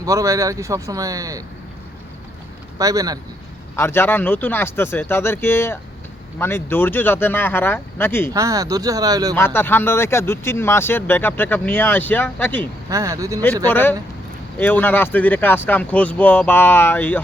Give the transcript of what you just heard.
বড় ভাইরা আর কি সবসময় পাইবেন আর কি। আর যারা নতুন আসতেছে তাদেরকে মানে ধৈর্য যাতে না হারায় নাকি? হ্যাঁ হ্যাঁ, ধৈর্য হারা হইলে মাথা ঠান্ডা রেখে 2-3 মাসের ব্যাকআপ ট্যাকআপ নিয়ে আসিয়া নাকি? হ্যাঁ হ্যাঁ, 2-3 মাসের এরপরে ওনার আস্তে ধীরে কাজ কাম খুঁজবো বা।